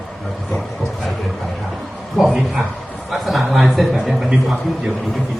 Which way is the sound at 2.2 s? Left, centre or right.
Centre.